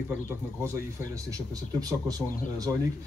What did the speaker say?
Kerékpárutaknak a hazai fejlesztése persze több szakaszon zajlik.